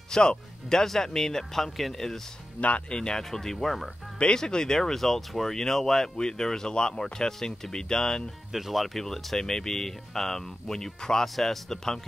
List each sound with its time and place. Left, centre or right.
0.1 s speech: centre
2.9 s speech: centre
3.3 s speech: centre
4.2 s speech: left
8.5 s speech: centre